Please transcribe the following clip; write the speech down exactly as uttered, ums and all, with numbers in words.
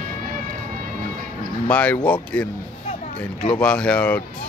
My work in, in global health.